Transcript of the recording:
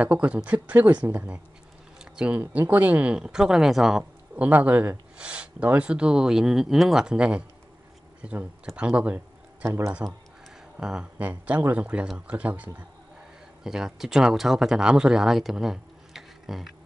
꽂고 좀 틀고 있습니다. 네. 지금 인코딩 프로그램에서 음악을 넣을 수도 있는 것 같은데 좀 제 방법을 잘 몰라서 네, 짱구를 좀 굴려서 그렇게 하고 있습니다. 제가 집중하고 작업할 때는 아무 소리 안 하기 때문에 네.